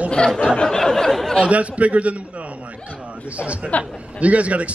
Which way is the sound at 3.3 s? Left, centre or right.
Right.